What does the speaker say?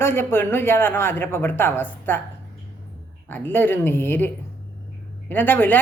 പെണ്ണുമില്ലാന്ന് പറഞ്ഞ മാതിരി ഇപ്പം ഇവിടുത്തെ അവസ്ഥ. നല്ലൊരു നേര്. പിന്നെന്താ വിള.